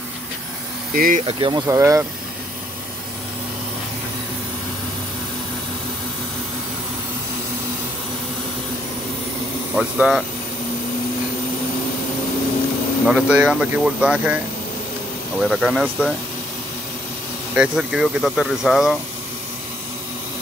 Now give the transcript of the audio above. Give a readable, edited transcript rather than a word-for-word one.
Y aquí vamos a ver. Ahí está. No le está llegando aquí voltaje. A ver, acá en este. Este es el que digo que está aterrizado.